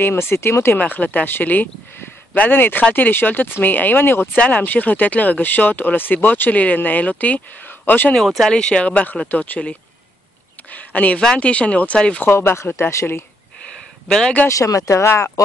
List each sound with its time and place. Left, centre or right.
0.0 s speech: left
0.7 s speech: left
4.4 s speech: left
8.1 s speech: centre
8.5 s speech: centre; by 9.6 s left
10.7 s a sound: left
11.3 s speech: left
12.4 s speech: left
14.0 s speech: centre
14.5 s speech: left
15.0 s speech: left